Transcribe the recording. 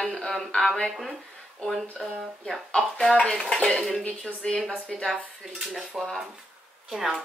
Arbeiten. Und ja, auch da werdet ihr in dem Video sehen, was wir da für die Kinder vorhaben. Genau.